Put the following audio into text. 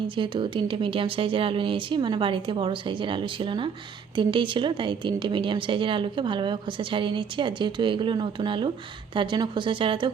যেহেতু তিনটে মিডিয়াম সাইজের আলু নিয়েছি, মানে বাড়িতে বড় সাইজের আলু ছিল না, তিনটেই ছিল, তাই তিনটে মিডিয়াম সাইজের আলুকে ভালোভাবে খোসা ছাড়িয়ে নিচ্ছি। আর যেহেতু এগুলো নতুন আলু, তার জন্য খোসা ছাড়াতেও